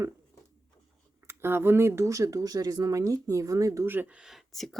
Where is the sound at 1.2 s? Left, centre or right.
Right.